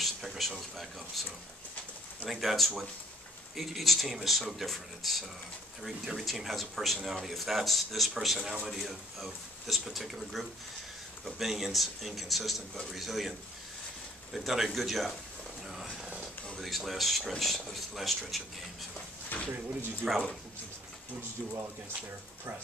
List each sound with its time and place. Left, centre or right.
0.0 s speech: centre
2.2 s speech: centre
14.3 s speech: centre
16.5 s speech: centre
19.2 s a sound: left
20.0 s speech: right